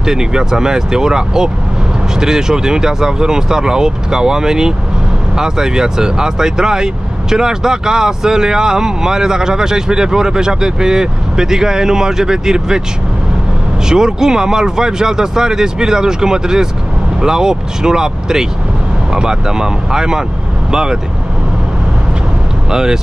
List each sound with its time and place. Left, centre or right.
0.0 s speech: centre
13.8 s speech: centre
22.7 s speech: centre